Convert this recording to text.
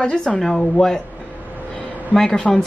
I just don't know what microphone